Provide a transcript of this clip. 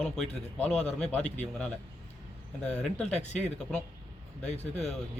போயிட்டுருக்கு. வாழ்வாதாரமே பாதிக்குது இவங்களால. இந்த ரெண்டல் டேக்ஸியே இதுக்கப்புறம் தயவுசெய்து இங்கே.